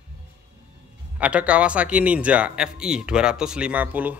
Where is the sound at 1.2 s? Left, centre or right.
Centre.